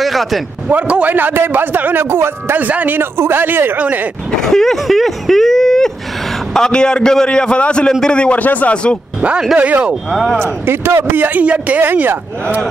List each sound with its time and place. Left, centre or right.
0.0 s a sound: centre
0.7 s a woman's voice: right
1.0 s speech: right
2.0 s speech: right
2.5 s speech: right
3.0 s a man's voice: right
3.7 s a woman's voice: right
4.4 s a man's voice: centre
8.4 s speech: left
9.6 s a woman's voice: right
10.4 s a man's voice: right
11.8 s speech: right